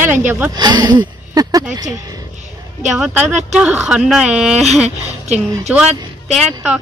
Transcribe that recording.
Là giờ bắt tới giờ bắt tới ta cho con rồi chừng chúa té to.